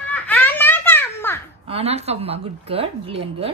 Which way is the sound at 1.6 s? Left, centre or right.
Right.